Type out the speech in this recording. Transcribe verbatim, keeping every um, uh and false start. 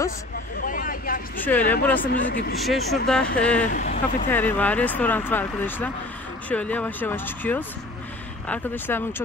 Şöyle burası müzik gibi bir şey. Şurada e, kafeterya var, restoran var arkadaşlar. Şöyle yavaş yavaş çıkıyoruz. Arkadaşlarımın çok